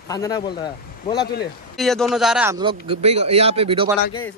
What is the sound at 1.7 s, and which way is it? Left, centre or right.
Speech, centre.